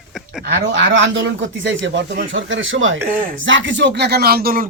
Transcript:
আরো আরো আন্দোলন করতে চাইছে বর্তমান সরকারের সময়, যা কিছু হোক না কেন আন্দোলন।